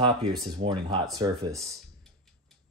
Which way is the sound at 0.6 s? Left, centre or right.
Centre.